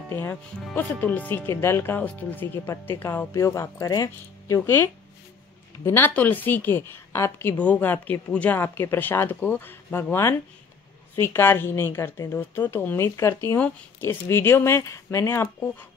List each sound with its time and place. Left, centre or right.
0.1 s a woman's voice: left
4.6 s a woman's voice: left
8.5 s a woman's voice: left